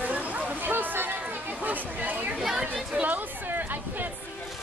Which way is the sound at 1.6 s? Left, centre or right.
Right.